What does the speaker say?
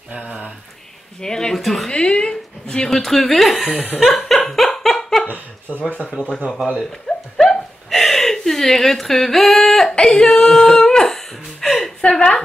Ah. J'ai retrouvé. J'ai retrouvé. Ça se voit que ça fait longtemps que t'en as parlé. J'ai retrouvé Ayoub. Ça va?